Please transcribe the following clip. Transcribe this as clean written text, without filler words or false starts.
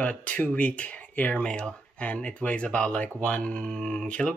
A 2-week airmail, and it weighs about like 1 kilogram.